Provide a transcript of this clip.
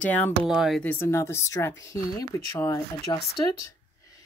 Down below there's another strap here which I adjusted.